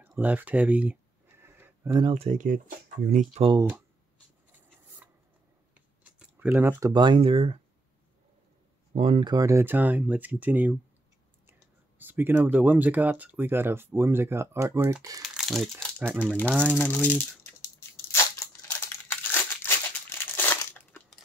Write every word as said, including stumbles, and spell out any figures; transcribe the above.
Left heavy. And I'll take it. Unique pull. Filling up the binder. One card at a time. Let's continue. Speaking of the Whimsicott, we got a Whimsicott artwork with pack number nine, I believe.